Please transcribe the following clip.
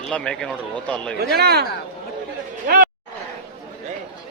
ಎಲ್ಲ ಮೇಕೆ ನೋಡ್ರಿ, ಓತ ಅಲ್ಲ ಇವು.